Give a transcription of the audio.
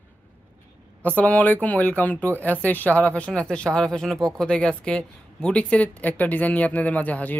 আসসালামু আলাইকুম, welcome to S S Sahara fashion. S S Sahara ফ্যাশনের পক্ষ থেকে আজকে বুটিক্সের একটা ডিজাইন নিয়ে আপনাদের মাঝে হাজির।